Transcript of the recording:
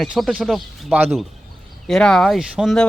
ছোট ছোট বাদুড়, এরা এই সন্ধ্যা।